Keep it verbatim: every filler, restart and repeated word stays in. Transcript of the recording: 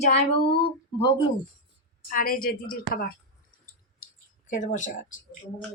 জামাইবাবু ভোগলু, আর এই যে দিদির খাবার খেতে বসে গেছে।